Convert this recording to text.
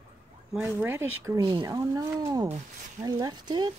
My reddish green. Oh no, I left it.